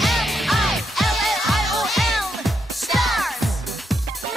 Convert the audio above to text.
Million stars.